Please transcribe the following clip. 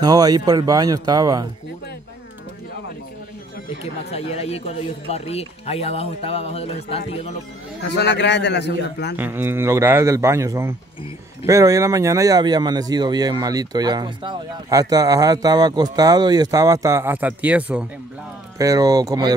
No, ahí por el baño estaba. Es que más ayer allí cuando yo barrí, ahí abajo estaba, abajo de los estantes, yo no lo... Esas son las gradas de la segunda planta. Los gradas del baño son. Pero hoy en la mañana ya había amanecido bien malito ya. Hasta, ajá, estaba acostado y estaba hasta tieso. Pero como de